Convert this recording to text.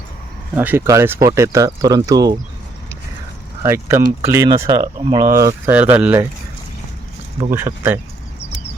असे काळे स्पॉट येतात, परंतु हा एकदम क्लीन असा मुळा तयार झालेला आहे, बघू शकताय.